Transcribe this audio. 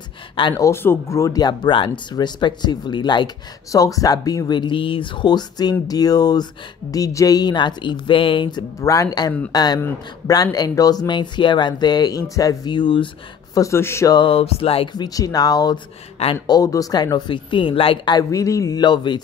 And also grow their brands respectively. Like songs are being released, hosting deals, DJing at events, brand endorsements here and there, interviews, photoshops, like reaching out and all those kind of a thing. Like I really love it.